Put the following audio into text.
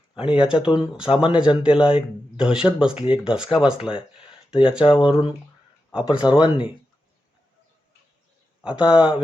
आणि याच्यातून सामान्य जनतेला एक दहशत बसली, एक धसका बसला आहे. तर याच्यावरून आपण सर्वांनी आता.